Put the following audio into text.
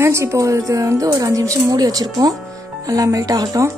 Friends, இப்போ இது வந்து ஒரு 5 நிமிஷம் மூடி வச்சுருப்போம், நல்லா மெல்ட் ஆகட்டும்.